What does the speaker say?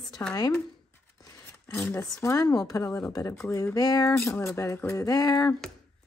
Time. And this one, we'll put a little bit of glue there, a little bit of glue there.